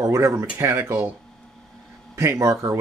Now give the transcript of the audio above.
Or whatever mechanical paint marker.